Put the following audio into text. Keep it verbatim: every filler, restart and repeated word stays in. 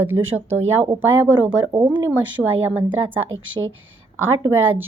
बदलू शकतो. या उपायाबरोबर ओम नमः शिवाय या मंत्राचा एकशे आठ वेळा.